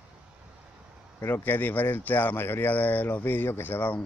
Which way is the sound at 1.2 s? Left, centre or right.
Left.